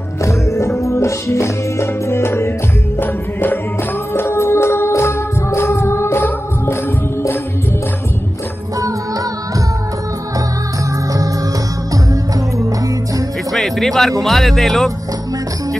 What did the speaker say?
इसमें इतनी बार घुमा देते हैं लोग कि।